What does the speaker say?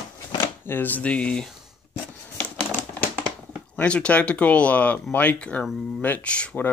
Is the Lancer Tactical Mike or Mitch, whatever.